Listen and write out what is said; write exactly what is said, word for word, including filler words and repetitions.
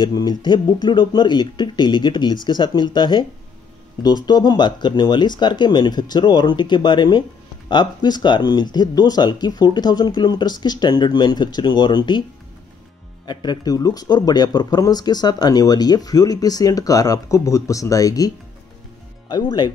में मिलते हैं boot lid opener electric tailgate release के साथ मिलता है। दोस्तों, अब हम बात करने वाले इस कार के मैन्युफैक्चरर वारंटी के बारे में। आपको इस कार में मिलती है दो साल की forty thousand kilometres की standard manufacturing warranty. Attractive looks और बढ़िया परफॉर्मेंस के साथ आने वाली ये fuel efficient car आपको बहुत पसंद आएगी। I would like.